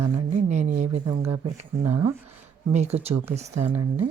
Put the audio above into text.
నేను ఏ విధంగా పెట్టుకున్నానో మీకు చూపిస్తానండి.